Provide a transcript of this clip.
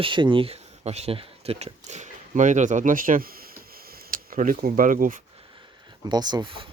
Coś się nich właśnie tyczy. Moi drodzy, odnośnie królików, Belgów, bosów.